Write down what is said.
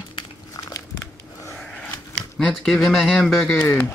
Let's give him a hamburger.